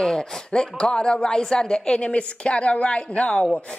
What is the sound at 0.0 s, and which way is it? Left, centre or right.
A woman's voice, centre.